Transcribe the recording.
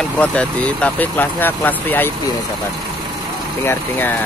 Purwodadi, tapi kelasnya kelas VIP nih sahabat. Dengar-dengar.